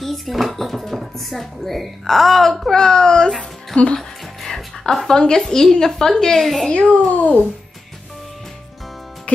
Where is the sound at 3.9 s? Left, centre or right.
Centre.